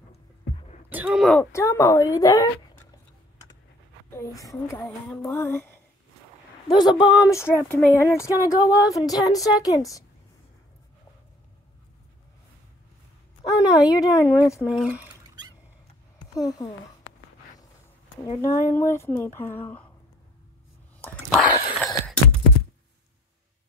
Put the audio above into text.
Tomo, Tomo, are you there? I think I am. Why? There's a bomb strapped to me, and it's gonna go off in 10 seconds. Oh no, you're dying with me. You're dying with me, pal.